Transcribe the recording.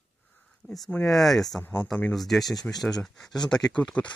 Nic mu nie jest tam. On tam minus 10 myślę, że... Zresztą takie krótko.